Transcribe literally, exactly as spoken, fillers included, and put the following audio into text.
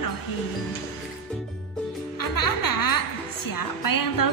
Anak-anak, siapa yang tahu